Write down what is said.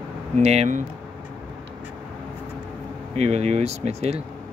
Name we will use methyl.